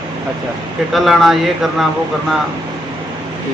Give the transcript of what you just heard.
अच्छा। कि कल आना, ये करना, वो करना।